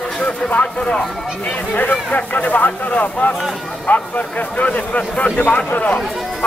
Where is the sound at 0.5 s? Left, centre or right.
Left.